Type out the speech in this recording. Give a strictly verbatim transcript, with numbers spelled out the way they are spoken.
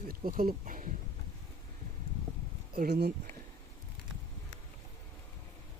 Evet, bakalım arının.